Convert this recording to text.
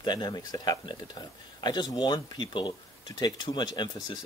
Dynamics that happened at the time. I just warn people to take too much emphasis.